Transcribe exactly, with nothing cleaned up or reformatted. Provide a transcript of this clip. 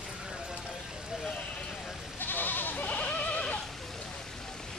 (no speech)